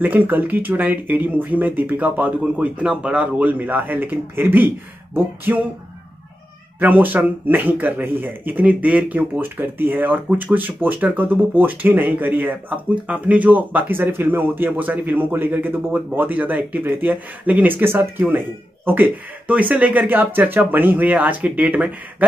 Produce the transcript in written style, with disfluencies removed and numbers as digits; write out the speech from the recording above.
लेकिन कल्कि 29 AD movie में दीपिका पादुकोण को इतना बड़ा रोल मिला है, लेकिन फिर भी वो क्यों प्रमोशन नहीं कर रही है, इतनी देर क्यों पोस्ट करती है, और कुछ कुछ पोस्टर का तो वो पोस्ट ही नहीं करी है। अपनी जो बाकी सारी फिल्में होती हैं, बहुत सारी फिल्मों को लेकर के तो वो बहुत ही ज़्यादा एक्टिव रहती है, लेकिन इसके साथ क्यों नहीं। ओके, तो इसे लेकर के आप चर्चा बनी हुई है आज के डेट में।